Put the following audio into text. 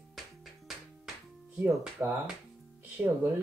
기역과 키역을.